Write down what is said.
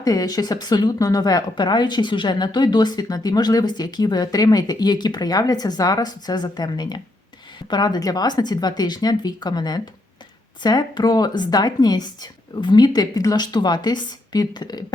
Щось абсолютно нове, опираючись уже на той досвід, на ті можливості, які ви отримаєте і які проявляться зараз у це затемнення. Порада для вас на ці 2 тижні, двійка монет. Це про здатність вміти підлаштуватись під